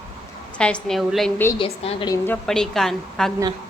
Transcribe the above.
છાશ ને એવું લઈને બેસી ગયા કાંકડીને જો પડીકાન ભાગના.